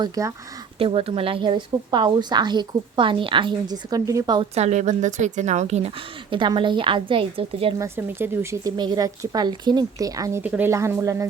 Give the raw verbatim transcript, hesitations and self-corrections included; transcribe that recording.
बघा तेव्हा तुम्हाला ह्यावेळेस खूप पाऊस आहे, खूप पाणी आहे, म्हणजे असं कंटिन्यू पाऊस चालू आहे, बंदच व्हायचं नाव घेणं. इथं आम्हाला हे आज जायचं होतं जन्माष्टमीच्या दिवशी. ते मेघराजची पालखी निघते आणि तिकडे लहान मुलांना.